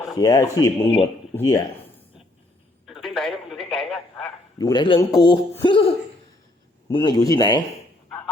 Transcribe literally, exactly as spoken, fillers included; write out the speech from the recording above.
เสียอาชีพมึงหมดเฮีย อยู่ที่ไหนอยู่ที่ไหนเนี่ยฮะ อยู่ไหนเรื่องกู มึงอะอยู่ที่ไหน